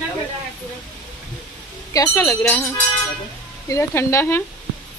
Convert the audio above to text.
कैसा लग रहा है? इधर ठंडा है।